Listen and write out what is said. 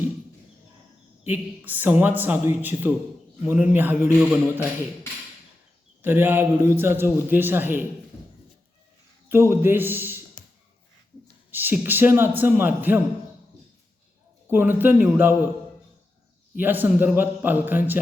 एक संवाद साधू इच्छितो, म्हणून मी हा व्हिडिओ बनवत आहे. तर या व्हिडिओचा जो उद्देश आहे तो उद्देश शिक्षणाचं माध्यम कोणतं निवडावं या संदर्भात पालकांच्या.